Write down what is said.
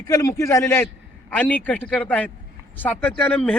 मेडिकलमुखी झालेले आहेत आणि कष्ट करत आहेत सातत्यानं. मेहनत.